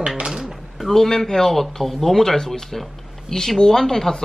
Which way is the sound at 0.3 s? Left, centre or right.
Centre.